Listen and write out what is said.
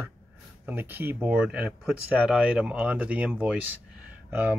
From the keyboard, and it puts that item onto the invoice.